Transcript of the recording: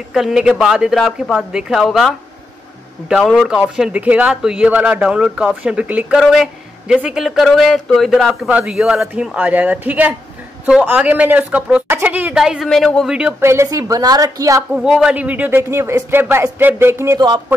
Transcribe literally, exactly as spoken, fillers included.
करने के बाद इधर आपके पास दिख रहा होगा डाउनलोड का ऑप्शन दिखेगा, तो ये वाला डाउनलोड का ऑप्शन पे क्लिक करोगे। जैसे क्लिक करोगे तो इधर आपके पास ये वाला थीम आ जाएगा, ठीक है। तो आगे मैंने उसका प्रोसेस, अच्छा जी गाइज मैंने वो वीडियो पहले से ही बना रखी है, आपको वो वाली वीडियो देखनी है, step by step देखनी है तो आपको।